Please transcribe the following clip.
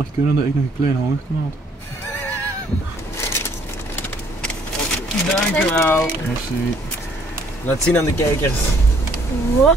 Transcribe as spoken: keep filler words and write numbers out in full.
Kunnen dat ik nog een klein hongerken had. Dankjewel. Merci. Laat zien aan de kijkers. Wow.